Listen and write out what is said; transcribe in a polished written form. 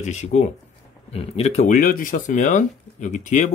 주시고 이렇게 올려주셨으면 여기 뒤에.